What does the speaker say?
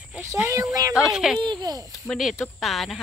I'll show you where my weed is. มื้อนี้ตุ๊กตานะคะ